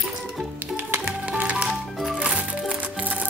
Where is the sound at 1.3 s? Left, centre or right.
Right.